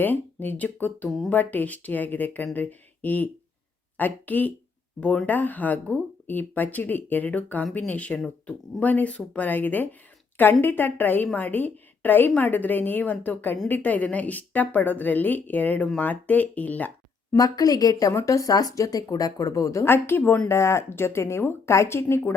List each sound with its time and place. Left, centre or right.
0.0 s speech: left
1.0 s speech: centre
1.3 s speech: left
17.3 s a woman's voice: left
18.1 s speech: left
19.8 s speech: left